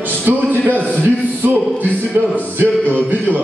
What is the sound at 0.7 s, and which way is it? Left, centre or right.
Speech, left.